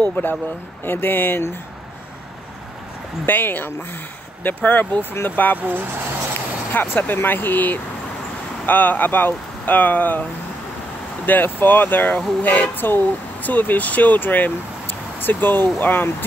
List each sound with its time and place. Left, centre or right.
0.1 s speech: left
3.3 s speech: left
5.1 s speech: left
5.6 s speech: right
6.7 s speech: left
11.2 s speech: left